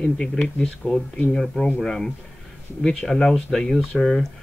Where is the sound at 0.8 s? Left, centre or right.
Left.